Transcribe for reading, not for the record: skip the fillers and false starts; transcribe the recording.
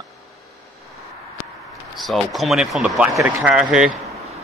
So coming in from the back of the car here,